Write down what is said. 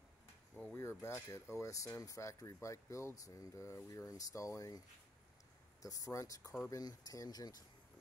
Well, we are back at OSM Factory Bike Builds, and we are installing the front carbon tangent